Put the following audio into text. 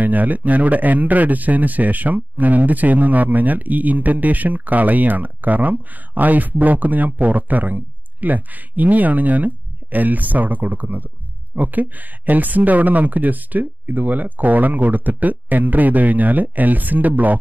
കഴിഞ്ഞാൽ ഞാനിവിടെ എന്റർ അടിച്ചതിന് ശേഷം ഞാൻ എന്ത് ചെയ്യുന്നതെന്ന് പറഞ്ഞു കഴിഞ്ഞാൽ ഈ ഇൻഡന്റേഷൻ കളയാണ്. കാരണം ആ ഇഫ് ബ്ലോക്കിൽ നിന്ന് ഞാൻ പുറത്തിറങ്ങി അല്ലേ. ഇനിയാണ് ഞാൻ എൽസ് അവിടെ കൊടുക്കുന്നത്. ഓക്കെ, എൽസിന്റെ അവിടെ നമുക്ക് ജസ്റ്റ് ഇതുപോലെ കോളൻ കൊടുത്തിട്ട് എന്റർ ചെയ്ത് കഴിഞ്ഞാൽ എൽസിന്റെ ബ്ലോക്ക്.